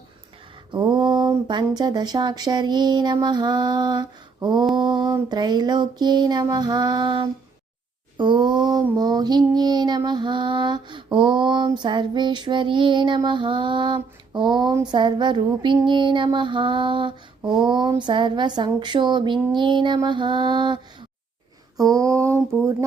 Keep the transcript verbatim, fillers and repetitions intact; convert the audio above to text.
ॐ पञ्चदशाक्षर्ये नमः। ॐ त्रैलोक्ये नमः। ॐ मोहिन्ये नमः। ॐ सर्वेश्वर्ये नमः। ॐ सर्वरूपिण्ये नमः। ॐ सर्वसंक्षोभिण्ये नमः। ॐ पूर्ण।